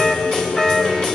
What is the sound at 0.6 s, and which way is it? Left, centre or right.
Music, centre.